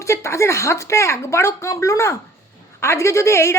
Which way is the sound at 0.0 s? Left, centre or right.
Left.